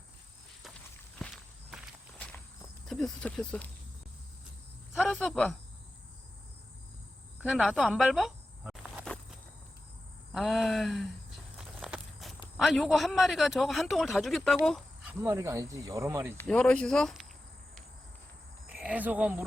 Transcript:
잡혔어, 잡혔어. 살았어, 오빠. 그냥 나도 안 밟어? 아, 요거 한 마리가 저거 한 통을 다 주겠다고? 한 마리가 아니지, 여러 마리지. 여럿이서? 계속.